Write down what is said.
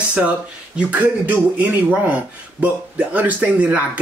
Up, you couldn't do any wrong. But the understanding that I